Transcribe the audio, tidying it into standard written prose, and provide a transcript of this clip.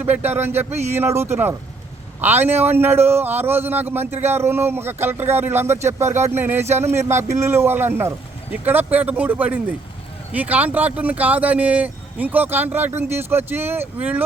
పెట్టారు అని చెప్పి ఈయన అడుగుతున్నారు. ఆయన ఏమంటున్నాడు, ఆ రోజు నాకు మంత్రి గారును కలెక్టర్ గారు వీళ్ళందరూ చెప్పారు కాబట్టి నేను వేసాను, మీరు నా బిల్లులు ఇవ్వాలంటున్నారు. ఇక్కడ పీట మూడు పడింది. ఈ కాంట్రాక్టర్ని కాదని ఇంకో కాంట్రాక్టర్ని తీసుకొచ్చి వీళ్ళు.